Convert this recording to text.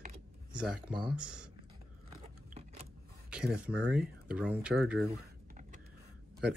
Zack Moss. Kenneth Murray, the wrong Charger. Got